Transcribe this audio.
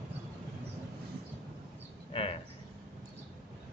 อ่า